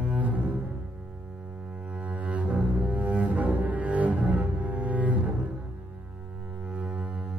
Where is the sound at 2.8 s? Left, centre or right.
Right.